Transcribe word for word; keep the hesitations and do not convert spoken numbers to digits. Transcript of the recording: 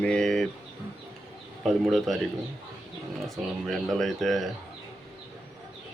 మే పదమూడో తారీఖు. అసలు ఎండలు అయితే.